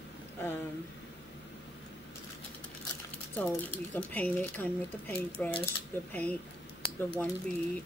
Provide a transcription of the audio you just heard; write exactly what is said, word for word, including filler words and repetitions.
Um, so you can paint it, come with the paintbrush, the paint, the one bead.